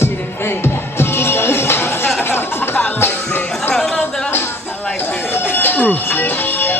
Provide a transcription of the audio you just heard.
Shit in vain. I like that. I like that.